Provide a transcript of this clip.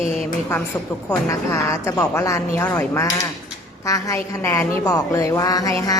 มีความสุขทุกคนนะคะ จะบอกว่าร้านนี้อร่อยมาก ถ้าให้คะแนนนี้บอกเลยว่าให้